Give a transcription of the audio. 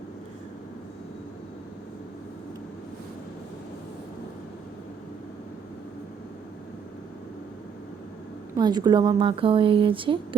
মাছগুলো আমার মাখা হয়ে গেছে। তো।